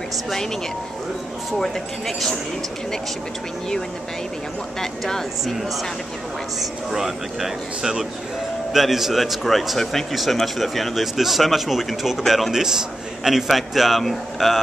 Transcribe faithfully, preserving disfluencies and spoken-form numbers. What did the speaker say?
Explaining it for the connection, the interconnection between you and the baby and what that does, even the sound of your voice. Right, okay. So look, that is, that's great. So thank you so much for that, Fiona. There's, there's so much more we can talk about on this. And in fact, um, uh,